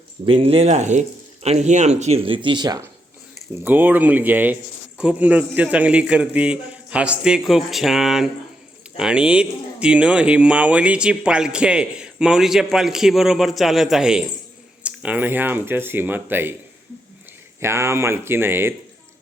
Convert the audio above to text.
विणलेलं आहे. आणि ही आमची रितिशा गोड मुलगी आहे, खूप नृत्य चांगली करते, हसते खूप छान. आणि तिनं ही माऊलीची पालखी आहे, माऊलीच्या पालखीबरोबर चालत आहे. आणि ह्या आमच्या सीमाताई, ह्या मालकीन आहेत.